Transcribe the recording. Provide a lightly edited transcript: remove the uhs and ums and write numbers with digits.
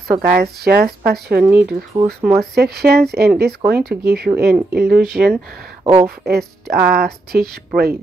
So guys, just pass your needle through small sections and it's going to give you an illusion of a stitch braid.